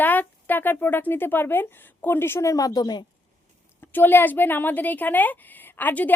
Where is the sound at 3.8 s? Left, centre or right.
Left.